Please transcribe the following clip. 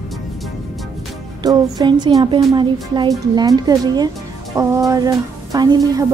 तो फ्रेंड्स यहाँ पे हमारी फ़्लाइट लैंड कर रही है और फाइनली अब।